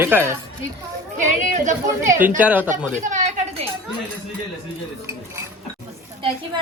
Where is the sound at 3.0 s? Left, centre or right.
Right.